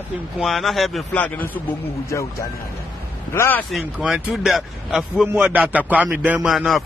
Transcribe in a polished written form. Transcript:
Nko ara na heaven flag no nso bɔ mu hugya hugya ne adeɛ. Glass nko ara nti da afuo mu ɔda Atakwame dan mu a na.